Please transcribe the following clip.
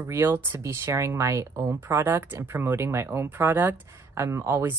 Real to be sharing my own product and promoting my own product. I'm always